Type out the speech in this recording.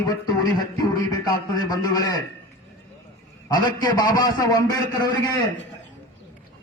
ಇವತ್ತು ಉರಿ ಹತ್ತಿ ಉರಿಬೇಕಾಗ್ತದೆ ಬಂಧುಗಳೇ. ಅದಕ್ಕೆ ಬಾಬಾ ಸಾಹೇಬ್ ಅಂಬೇಡ್ಕರ್ ಅವರಿಗೆ.